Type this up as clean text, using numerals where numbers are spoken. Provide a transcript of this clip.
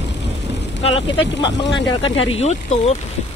Kalau kita cuma mengandalkan dari YouTube,